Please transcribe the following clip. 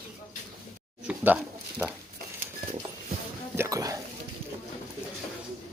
Да. Дякую.